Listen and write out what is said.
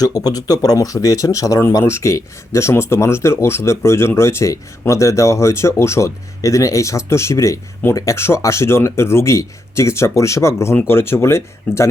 উপযুক্ত পরামর্শ দিয়েছেন সাধারণ মানুষকে। যে সমস্ত মানুষদের ঔষধের প্রয়োজন রয়েছে, ওনাদের দেওয়া হয়েছে ঔষধ। এদিনে এই স্বাস্থ্য শিবিরে মোট 180 জন রোগী চিকিৎসা পরিষেবা গ্রহণ করেছে বলে জানিয়ে।